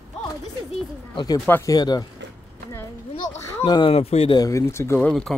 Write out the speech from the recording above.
Oh, this is easy now. Okay, park it here then. No, you're not. How? No, put it there. We need to go. When we come.